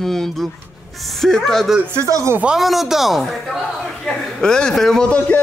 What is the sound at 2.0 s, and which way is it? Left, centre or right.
Speech, right.